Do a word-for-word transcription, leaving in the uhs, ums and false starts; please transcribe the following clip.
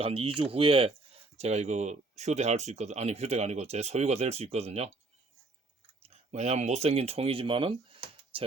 한 이 주 후에 제가 이거 휴대할 수 있거든. 아니, 휴대가 아니고 제 소유가 될 수 있거든요. 왜냐하면 못생긴 총이지만은.